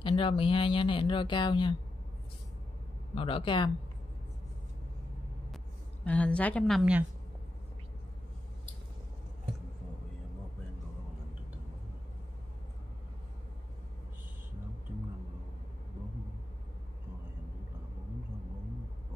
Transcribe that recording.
Android 12 nha, này Android cao nha. Màu đỏ cam. Màn hình 6.5 nha. 6.5 luôn, 4 lại hình là 4 4.